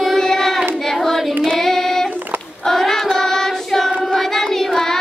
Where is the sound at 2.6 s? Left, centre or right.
Centre.